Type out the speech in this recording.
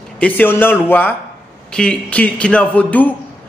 E se yonn nan lwa ki nan vodou.